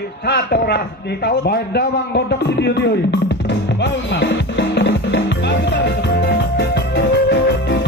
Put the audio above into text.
Sahat horas di hita on. Baen damang gondang sitio-tio i. Baen ma.